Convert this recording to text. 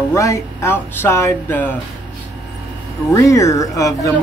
Right outside the rear of the